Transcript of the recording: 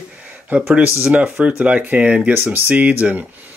Produces enough fruit that I can get some seeds and